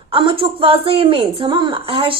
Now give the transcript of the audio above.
Ama çok fazla yemeyin, tamam mı? Her